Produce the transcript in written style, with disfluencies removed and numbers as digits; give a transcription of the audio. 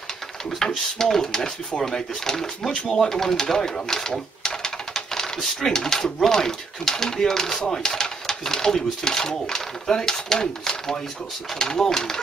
It was much smaller than this before I made this one. It's much more like the one in the diagram, this one. The string used to ride completely over the sides because the pulley was too small. That explains why he's got such a long